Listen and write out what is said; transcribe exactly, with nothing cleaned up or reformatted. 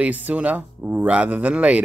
Sooner rather than later.